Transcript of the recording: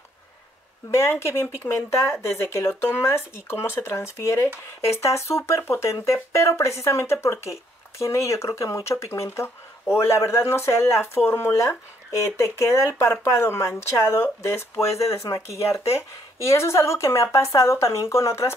Vean qué bien pigmenta desde que lo tomas y cómo se transfiere. Está súper potente, pero precisamente porque tiene, yo creo que mucho pigmento, o la verdad no sé la fórmula, te queda el párpado manchado después de desmaquillarte. Y eso es algo que me ha pasado también con otras.